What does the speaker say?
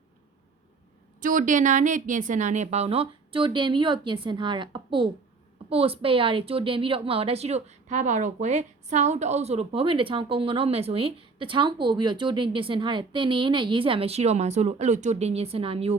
ကြိုတင်တာနဲ့ပြင်ဆင်တာနဲ့ပေါင်းတော့ကြိုတင်ပြီးတော့ပြင်ဆင်ထားတာအပို spare တွေကြိုတင်ပြီးတော့ဥပမာတက်ရှိတို့ထားပါတော့ကွယ်စာအုပ်တအုပ်ဆိုလို့ဘောပင်တစ်ချောင်းကုန်ကတော့မယ်ဆိုရင်တစ်ချောင်းပို့ပြီးတော့ကြိုတင်ပြင်ဆင်ထားတယ်တင်နေရင်နဲ့ရေးစရာမရှိတော့မှာဆိုလို့အဲ့လိုကြိုတင်ပြင်ဆင်တာမျိုး။